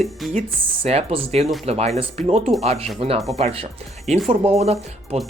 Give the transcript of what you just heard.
І це позитивно впливає на спільноту, адже вона, по-перше, інформована, по